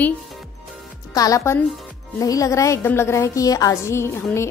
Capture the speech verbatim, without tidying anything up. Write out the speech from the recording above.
कालापन नहीं लग रहा है, एकदम लग रहा है कि ये आज ही हमने।